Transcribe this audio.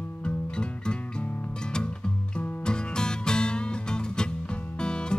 (no speech)